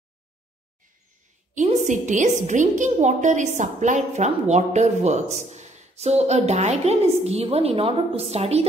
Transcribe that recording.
In cities, drinking water is supplied from water works. So a diagram is given in order to study the